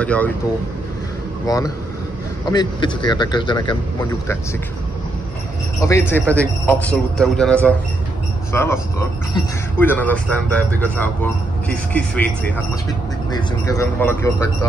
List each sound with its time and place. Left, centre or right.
0.0 s a man's voice: centre
1.5 s speech: centre
5.8 s a man's voice: centre
13.3 s speech: centre